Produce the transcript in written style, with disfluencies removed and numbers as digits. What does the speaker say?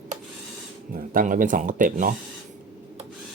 ตั้งไว้เป็น2 step เนาะ